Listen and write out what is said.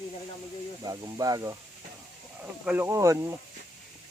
Bagong bago. Kalokohan mo.